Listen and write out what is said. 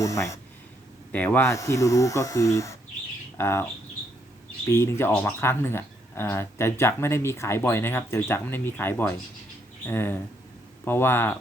ลใหม่ แต่ว่าที่รู้ๆก็คือ ปีหนึ่งจะออกมาครั้งหนึ่งอ่ะจตุจักรไม่ได้มีขายบ่อยนะครับจตุจักรไม่ได้มีขายบ่อย เออ เพราะว่า